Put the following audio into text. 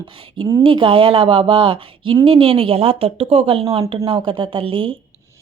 ఇన్ని గాయాలా బాబా, ఇన్ని నేను ఎలా తట్టుకోగలను అంటున్నావు కదా తల్లి.